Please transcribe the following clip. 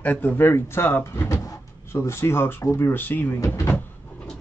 At the very top. So the Seahawks will be receiving.